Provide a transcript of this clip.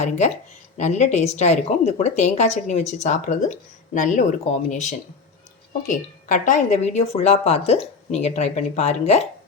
பாருங்கள், நல்ல டேஸ்ட்டாக இருக்கும். இது கூட தேங்காய் சட்னி வச்சு சாப்பிட்றது நல்ல ஒரு காம்பினேஷன். ஓகே, கட்டாயம் இந்த வீடியோ ஃபுல்லாக பார்த்து நீங்கள் ட்ரை பண்ணி பாருங்கள்.